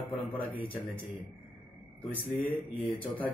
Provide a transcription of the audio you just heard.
परंपरा के ही चलने चाहिए। तो इसलिए ये चौथा।